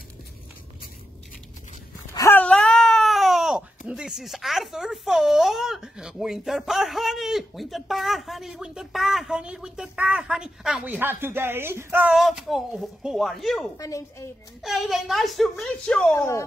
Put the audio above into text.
Hello! This is Arthur for Winter Park Honey, Winter Park Honey, Winter Park Honey, Winter Park Honey. And we have today, oh, who are you? My name's Aiden. Aiden, nice to meet you. Hello.